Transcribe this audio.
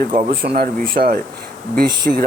গবেষণার বিষয় বৃশ্চিক।